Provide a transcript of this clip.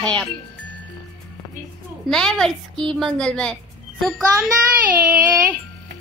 है। अब नए वर्ष की मंगलमय शुभकामनाएं।